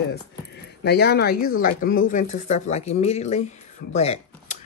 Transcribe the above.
Now, y'all know I usually like to move into stuff like immediately, but